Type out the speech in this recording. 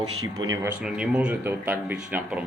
Ponieważ no nie może to tak być na prąd.